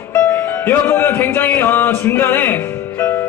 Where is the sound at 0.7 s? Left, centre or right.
Left.